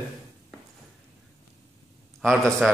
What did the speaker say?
Hardasa.